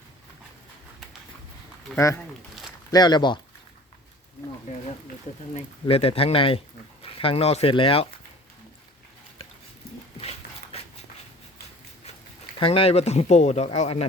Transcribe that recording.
ฮะ แล้วแล้วบ่ ข้างนอกแล้ว เหลือแต่ข้างใน เหลือแต่ข้างใน ข้างนอกเสร็จแล้ว ข้างในบ่ต้องโปดอก เอาอันนั้น